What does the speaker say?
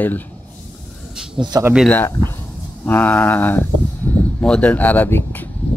Dun sa kabila, mga modern Arabic.